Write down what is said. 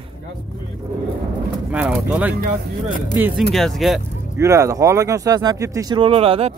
Mana o'rtoqlar, Gaz yuradi. Benzin gazga yuradi. Xohlagan ustasini olib kelib tekshirib olaveradi.